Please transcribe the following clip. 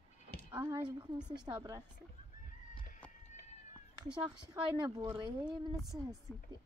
آهنگ بخونسش تا برقصه. خشاخشی خواهی نبوره من چه هستی؟